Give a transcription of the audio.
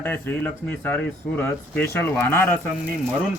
માટે શ્રીલક્ષ્મી સારી સુરત સ્પેશિયલ વાના રસમની મરૂન.